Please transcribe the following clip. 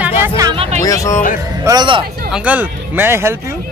Mui asong. O Raja. Uncle, may I help you?